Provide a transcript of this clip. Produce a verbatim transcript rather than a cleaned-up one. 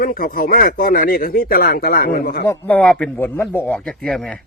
มันเข้าเข้ามาก่อนหน้านี้ก็มีตารางตารางแมันบ่ครับ บ่บ่ว่าเป็นบนมันบ่ออกจากเทียแหม่